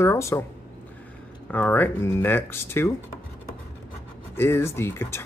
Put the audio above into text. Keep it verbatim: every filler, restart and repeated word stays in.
Also. All right, next two is the